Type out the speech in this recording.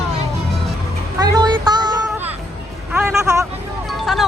ไปลุยต่อ อะไรนะคะ สนุก